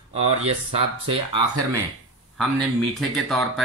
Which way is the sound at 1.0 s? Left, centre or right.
Centre.